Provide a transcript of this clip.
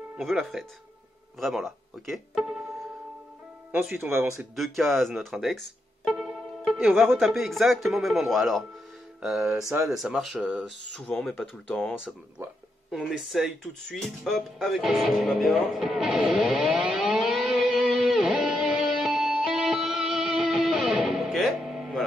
On veut la frette. Vraiment là, ok? Ensuite, on va avancer de deux cases notre index. Et on va retaper exactement au même endroit. Alors, ça marche souvent, mais pas tout le temps. Ça, voilà. On essaye tout de suite, hop, avec le son qui va bien. Ok, voilà.